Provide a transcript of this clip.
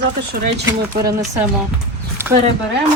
Сказати, що речі ми перенесемо, переберемо.